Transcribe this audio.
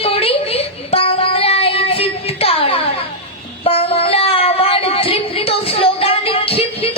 করি বাংলায় চিৎকার। বাংলা আমার দৃপ্ত স্লোগান ক্ষিপ্ত।